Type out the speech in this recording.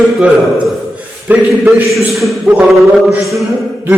Lira yaptı. Peki 540 bu aralığa düştü mü?